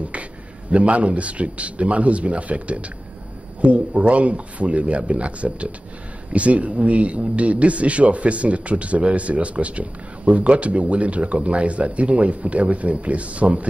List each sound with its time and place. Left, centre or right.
0.1 s a man's voice: right